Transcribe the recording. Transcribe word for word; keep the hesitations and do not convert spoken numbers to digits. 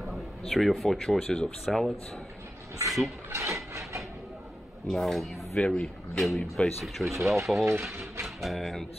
Three or four choices of salad, soup. Now very, very basic choice of alcohol and.